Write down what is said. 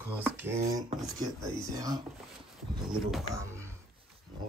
Again, let's get these out. A little.